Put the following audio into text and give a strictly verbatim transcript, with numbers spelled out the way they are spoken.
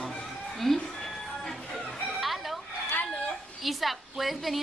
¿Mm? Aló. Aló. Isa, ¿puedes venir?